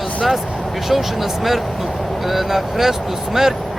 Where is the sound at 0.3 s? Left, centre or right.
Centre.